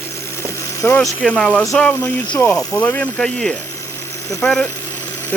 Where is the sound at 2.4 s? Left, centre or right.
Centre.